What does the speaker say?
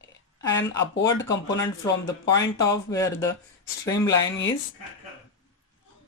an upward component from the point of where the streamline is.